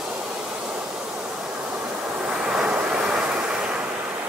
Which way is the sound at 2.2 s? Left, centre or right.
Centre.